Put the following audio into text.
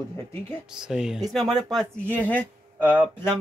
है, ठीक है, सही है। इसमें हमारे पास ये है प्लम।